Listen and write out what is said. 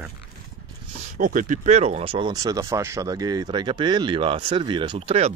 Comunque il Pippero con la sua consueta fascia da gay tra i capelli va a servire sul 3-2.